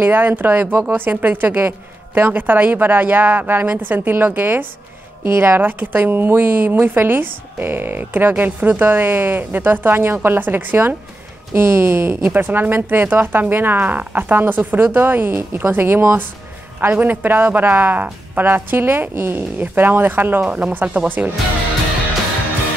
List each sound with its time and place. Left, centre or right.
0.0 s a woman's voice: right